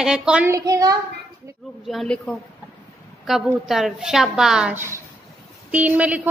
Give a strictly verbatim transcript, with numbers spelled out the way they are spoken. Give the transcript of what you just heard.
कौन लिखेगा? रुक जाओ, लिखो कबूतर, शाबाश। तीन में लिखो।